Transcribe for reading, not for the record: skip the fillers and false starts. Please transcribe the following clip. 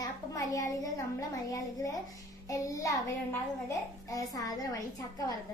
അപ്പം നമ്മളെ മലയാളികൾ എല്ലാവരും ഉണ്ടാക്കുന്ന ഒരു സാധനമാണ് ഈ ചക്ക വറുത്തത്.